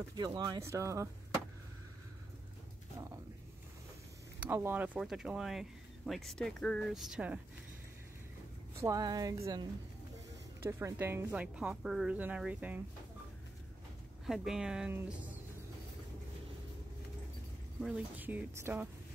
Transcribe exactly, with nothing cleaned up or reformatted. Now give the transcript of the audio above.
Of July stuff. Um, a lot of fourth of July like stickers to flags and different things like poppers and everything. Headbands, really cute stuff.